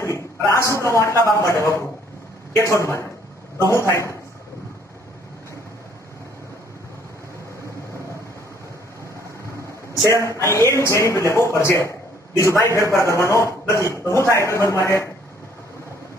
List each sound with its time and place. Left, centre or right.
0.0 s a sound: left
0.7 s speech: left
10.0 s speech: left